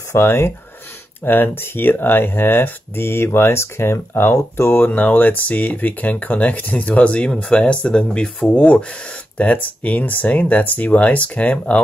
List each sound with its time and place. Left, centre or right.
0.1 s speech: left
1.2 s speech: left
4.8 s speech: left